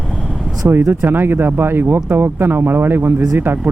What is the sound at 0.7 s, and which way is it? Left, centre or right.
Speech, right.